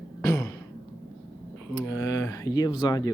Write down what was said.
Є взаді.